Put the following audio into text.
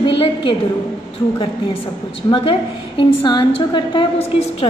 जिबिल्लत के थ्रू करते हैं सब कुछ, मगर इंसान जो करता है वो उसकी।